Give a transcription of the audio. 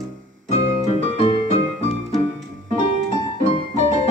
(no speech)